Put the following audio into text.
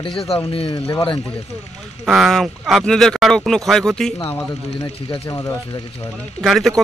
তা উনি লেবার আনতে গেছে। আপনাদের কারো কোনো ক্ষয়ক্ষতি? না, আমাদের দুজনে ঠিক আছে, আমাদের অসুবিধা কিছু হয়নি। গাড়িতে।